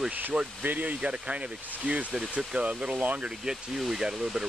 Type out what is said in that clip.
A short video. You got to kind of excuse that it took a little longer to get to you. We got a little bit of